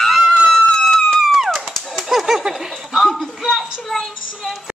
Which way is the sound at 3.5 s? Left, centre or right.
Centre.